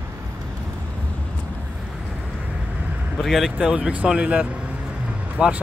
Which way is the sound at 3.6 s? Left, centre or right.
Centre.